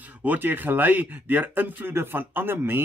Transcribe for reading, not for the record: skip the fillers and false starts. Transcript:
Word jy gelei deur invloede van ander mense?